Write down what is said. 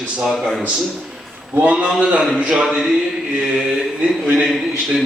Saha kayması. Bu anlamda da hani mücadelenin önemli işte.